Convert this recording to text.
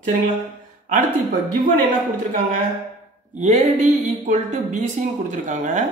சரிங்களா? அடுத்து இப்போ கிவன் என்ன கொடுத்துருக்காங்க? ஏடி ஈக்குவல் டு பிசின்னு கொடுத்துருக்காங்க.